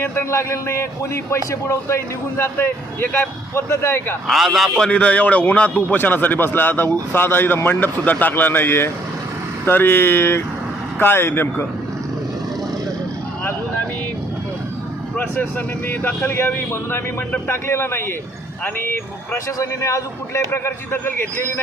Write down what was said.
नियंत्रण लागलेलं नाही. कोणी पैसे बुडवतंय, निघून जातंय, हे काय पद्धत आहे का? आज आपण इथं एवढ्या उन्हात उपोषणासाठी बसला. आता साधा इथं मंडप सुद्धा टाकला नाहीये, तरी काय आहे नेमकं? अजून आम्ही प्रशासनाने दखल घ्यावी म्हणून आम्ही मंडप टाकलेला नाहीये आणि प्रशासनाने अजून कुठल्याही प्रकारची दखल घेतलेली नाही.